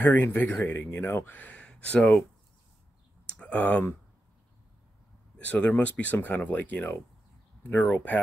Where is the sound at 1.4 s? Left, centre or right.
Centre.